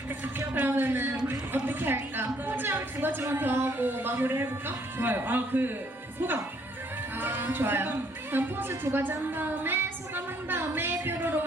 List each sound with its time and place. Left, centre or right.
0.6 s a sound: right
2.5 s a woman's voice: right
7.2 s speech: right